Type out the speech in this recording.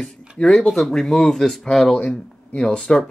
You're able to remove this paddle and, you know, start